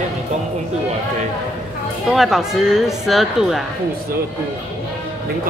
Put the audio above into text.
你讲温度偌济？拢爱保持12度啦。-12度。零。